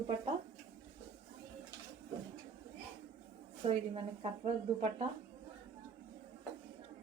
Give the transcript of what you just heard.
Dupatta. So ఇది మనకి cut work dupatta.